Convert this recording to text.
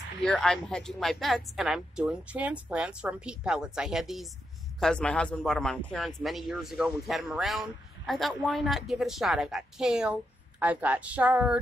Here I'm hedging my bets and I'm doing transplants from peat pellets. I had these because my husband bought them on clearance many years ago. We've had them around. I thought, why not give it a shot? I've got kale, I've got chard.